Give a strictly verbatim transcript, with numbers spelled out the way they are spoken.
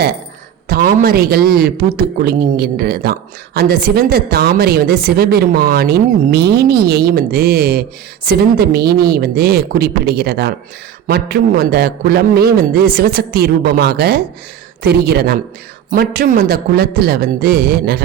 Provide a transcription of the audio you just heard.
தாமரைகள் பூத்து குலுங்குகின்றதாம். அந்த சிவந்த தாமரை வந்து சிவபெருமானின் மேனியை வந்து சிவந்த மேனியை வந்து குறிப்பிடுகிறதாம். மற்றும் அந்த குளமே வந்து சிவசக்தி ரூபமாக தெரிகிறதாம். மற்றும் அந்த குளத்தில் வந்து நிறைய.